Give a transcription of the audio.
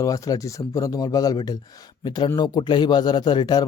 वासराची संपूर्ण तुम्हाला बघायला भेटेल. मित्रांनो, कुठल्याही बाजाराचा रिटायर.